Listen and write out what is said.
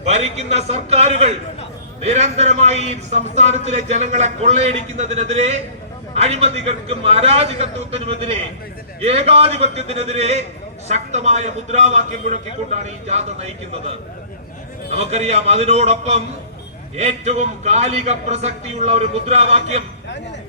ഭരിക്കുന്ന സർക്കാരുകൾ നിരന്തരമായി സംസ്ഥാനത്തിലെ ജനങ്ങളെ കൊള്ളയടിക്കുന്നതിനെതിരെ, അഴിമതികൾക്കും അരാജകത്വത്തിനുമെതിരെ, ഏകാധിപത്യത്തിനെതിരെ ശക്തമായ മുദ്രാവാക്യം മുഴക്കിക്കൊണ്ടാണ് ഈ ജാഥ നയിക്കുന്നത്. നമുക്കറിയാം, അതിനോടൊപ്പം ഏറ്റവും കാലിക പ്രസക്തിയുള്ള ഒരു മുദ്രാവാക്യം.